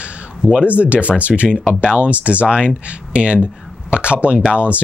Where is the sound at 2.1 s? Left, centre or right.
Right.